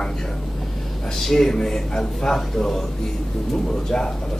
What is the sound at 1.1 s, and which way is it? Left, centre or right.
Speech, centre.